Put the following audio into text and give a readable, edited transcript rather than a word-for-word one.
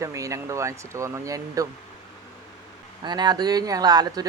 മീനങ്ങോട്ട് വാങ്ങിച്ചിട്ട് വന്നു, ഞണ്ടും. അങ്ങനെ അത് കഴിഞ്ഞ് ഞങ്ങൾ ആലത്തൂർ.